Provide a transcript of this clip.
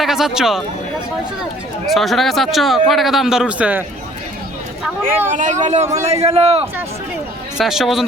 টাকা চাচ্ছ? 600 টাকা চাচ্ছ। কয় টাকা দাম দর উঠছে? 400 পর্যন্ত।